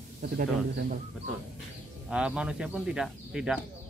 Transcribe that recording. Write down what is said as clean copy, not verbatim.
Ketika diambil sampel. Betul. Manusia pun tidak.